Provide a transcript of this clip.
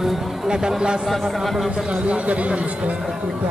18 sangat apik sekali dari.